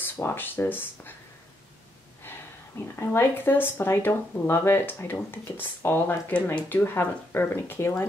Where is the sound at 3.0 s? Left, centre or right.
Left.